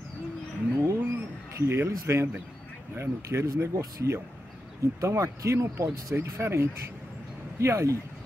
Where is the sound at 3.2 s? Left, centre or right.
Right.